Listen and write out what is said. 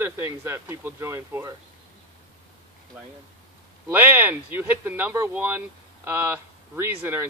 Other things that people join for? Land. Land. You hit the number one reason or